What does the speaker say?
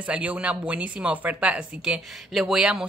Salió una buenísima oferta, así que les voy a mostrar.